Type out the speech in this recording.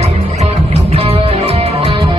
(no speech)